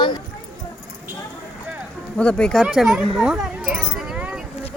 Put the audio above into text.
முத போய் கருப்புசாமி கும்பிடுவோம்.